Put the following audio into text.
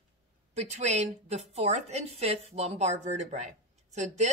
between the fourth and fifth lumbar vertebrae. So